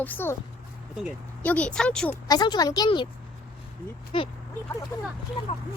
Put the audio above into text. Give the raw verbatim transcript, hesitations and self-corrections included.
없어. 어떤 게? 여기 상추. 아니, 상추가 아니고 깻잎. 깻잎? 응. 우리 바로 옆에는.